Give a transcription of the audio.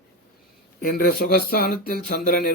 இன்று சுகஸ்தானத்தில் சந்திரன்.